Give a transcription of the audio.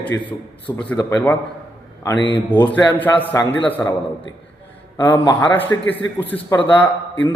सुप्रसिद्ध पैलवान आणि भोसले व्यायामशाळा सांगलीला सरावाला होते. महाराष्ट्र केसरी कुस्ती स्पर्धा.